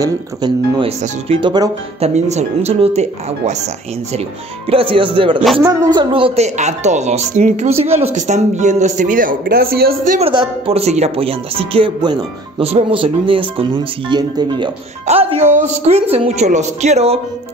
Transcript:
Creo que él no está suscrito, pero también un saludote a Wasa, en serio. Gracias de verdad. Les mando un saludote a todos, inclusive a los que están viendo este video. Gracias de verdad por seguir apoyando. Así que bueno, nos vemos el lunes con un siguiente video. Adiós, cuídense mucho, los quiero.